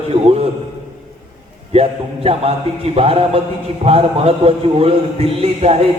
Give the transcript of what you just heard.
ओळख, ज्या तुमच्या मातीची, बारामतीची फार महत्वाची ओळख दिल्लीत आहे.